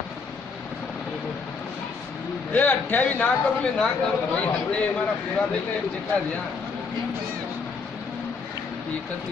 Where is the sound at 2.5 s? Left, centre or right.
Left.